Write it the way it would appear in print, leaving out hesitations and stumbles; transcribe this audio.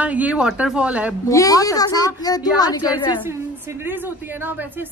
ये वाटरफॉल है, बहुत अच्छा। यार जैसी सीनरीज होती है ना वैसे।